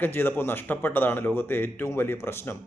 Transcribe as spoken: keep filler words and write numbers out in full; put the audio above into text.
ചെയ്തപ്പോൾ നഷ്ടപ്പെട്ടതാണ് ലോകത്തെ ഏറ്റവും വലിയ പ്രശ്നം.